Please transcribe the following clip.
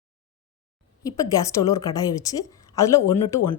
இப்போ கேஸ் ஸ்டவ்வில் ஒரு கடாயை வச்சு அதில் 1 to 1.